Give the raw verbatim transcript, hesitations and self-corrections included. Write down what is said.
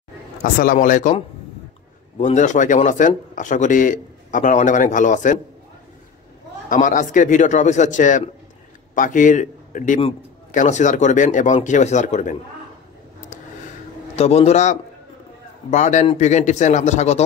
আসসালামু আলাইকুম বন্ধুরা, সবাই কেমন আছেন? আশা করি আপনারা অনেক অনেক ভালো আছেন। আমার আজকের ভিডিও টপিক হচ্ছে পাখির ডিম কেন সিজার করবেন এবং কীভাবে সিজার করবেন। তো বন্ধুরা, Bird and pigeon tips channel আপনার স্বাগত।